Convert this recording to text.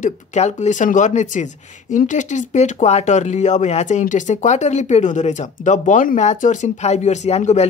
Calculation गर्ने चिज। Interest is paid quarterly. अब यहाँ चाहिँ इन्ट्रेस्ट चाहिँ क्वार्टरली पेड हुँदो रहेछ। The bond matures in 5 years. यानको value.